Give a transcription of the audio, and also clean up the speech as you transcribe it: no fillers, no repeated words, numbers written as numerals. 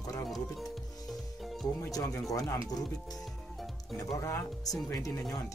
Kora grupit. Komoche ongen konam grupit nebo gaa singwendi nenyon.